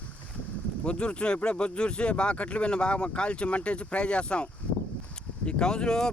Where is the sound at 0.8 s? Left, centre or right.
Left.